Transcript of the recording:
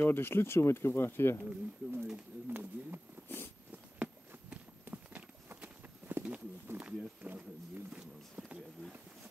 Heute Schlittschuh mitgebracht hier. So, den können wir jetzt erstmal gehen. Hier ist uns die Querstraße entgegen, Querweg.